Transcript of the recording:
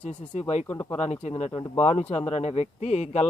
వచ్చేసి వైకుంఠపురానికి చెందినటువంటి భానుచంద్ర అనే వ్యక్తి గల్లా